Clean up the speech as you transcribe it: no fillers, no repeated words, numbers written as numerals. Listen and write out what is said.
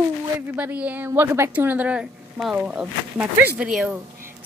Everybody, and welcome back to another of my first video.